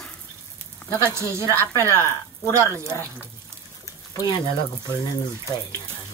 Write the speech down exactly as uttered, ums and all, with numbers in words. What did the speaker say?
Naka chinjira apela udar la jera hindi. Punya dala kupulne nu pe.